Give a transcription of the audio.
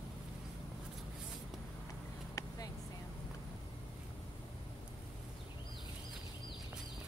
Thanks, Sam.